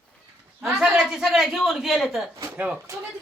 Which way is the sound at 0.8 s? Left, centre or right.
Centre.